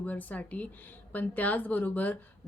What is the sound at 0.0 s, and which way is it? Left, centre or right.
Speech, left.